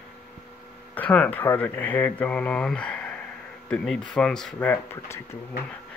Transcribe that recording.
Current project I had going on. Didn't need funds for that particular one.